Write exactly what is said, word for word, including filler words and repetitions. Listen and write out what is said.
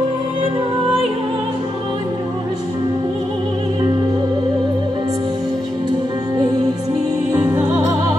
When I am on your shoulders, you raise me up.